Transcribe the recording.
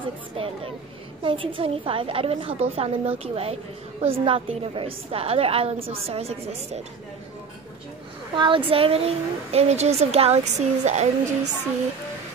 Expanding. 1925, Edwin Hubble found the Milky Way was not the universe, that other islands of stars existed. While examining images of galaxies NGC